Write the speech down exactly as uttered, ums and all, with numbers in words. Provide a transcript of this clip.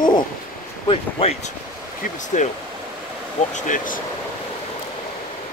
Oh, wait, wait. Keep it still. Watch this.